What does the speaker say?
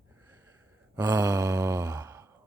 아.